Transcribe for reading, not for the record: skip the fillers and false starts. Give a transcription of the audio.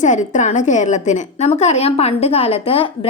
ചരിത്രമാണ് കേരളത്തിന്. നമുക്കറിയാം, പണ്ട് കാലത്ത്